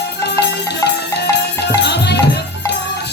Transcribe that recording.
আমায়।